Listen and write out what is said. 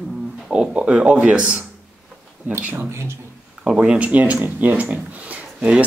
Owies. Jak się? Albo jęczmień. Jest.